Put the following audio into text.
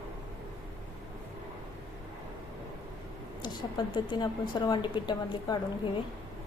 अशा पद्धतीने आपण सर्व अंडी पिठामधली काढून घेऊया.